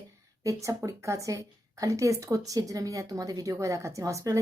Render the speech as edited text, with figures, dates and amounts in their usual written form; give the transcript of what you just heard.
পেচ্ছাপ পরীক্ষা আছে, খালি টেস্ট করছি, এর জন্য আমি তোমাদের ভিডিও করে দেখাচ্ছি। হসপিটালে।